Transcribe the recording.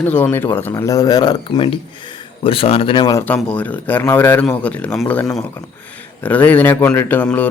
തോന്നിയിട്ട് വളർത്തണം, അല്ലാതെ വേറെ ആർക്കും വേണ്ടി ഒരു സാധനത്തിനെ വളർത്താൻ പോകരുത്. കാരണം അവരാരും നോക്കത്തില്ല, നമ്മൾ തന്നെ നോക്കണം. വെറുതെ ഇതിനെ കൊണ്ടിട്ട് നമ്മൾ.